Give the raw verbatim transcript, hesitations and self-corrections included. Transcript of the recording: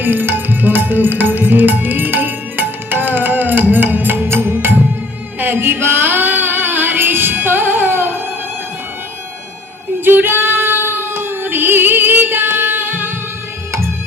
কত খুঁজে ফিরি আধারে। একবার এসো জুড়াও হৃদয়।